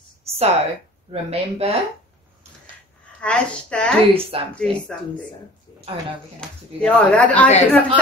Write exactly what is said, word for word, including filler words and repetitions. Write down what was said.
So remember, Hashtag do something. Do something. Oh no, we're gonna have to do that. Yeah, that I Okay. don't have to.